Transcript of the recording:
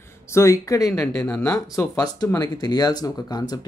So ఇక్కడ ఏంటంటే నాన్న, సో ఫస్ట్ మనకి తెలియాల్సిన ఒక కాన్సెప్ట్.